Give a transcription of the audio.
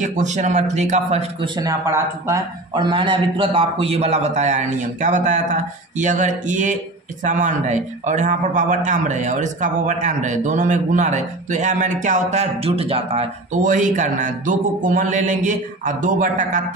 ये question number 3 का first question यहाँ पर आ चुका है और मैंने अभी तुरंत आपको ये वाला बताया है नियम। क्या बताया था कि अगर ये समान रहे और यहाँ पर पावर m रहे और इसका पावर n रहे, दोनों में गुना रहे तो m n क्या होता है, जुट जाता है। तो वही करना है, 2 को कॉमन ले लेंगे और 2 बटा का।